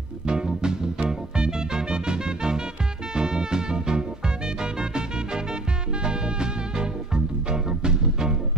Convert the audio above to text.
(no speech)